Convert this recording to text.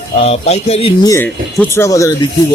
পাইকারি নিয়ে খুচরা বাজারে বিক্রি।